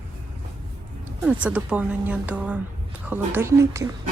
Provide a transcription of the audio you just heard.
Ну, це доповнення до холодильників.